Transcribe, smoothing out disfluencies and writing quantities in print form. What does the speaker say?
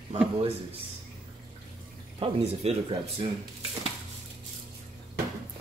My boy Zeus. Probably needs a fiddler crab soon.